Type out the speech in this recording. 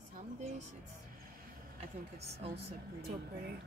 Some days I think it's also pretty. So pretty.